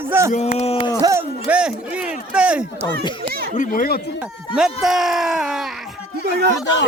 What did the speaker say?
성배 1등. 우리 뭐해가 쭉 맞다.